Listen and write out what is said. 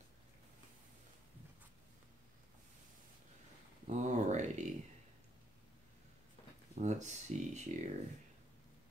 Alrighty. Let's see here.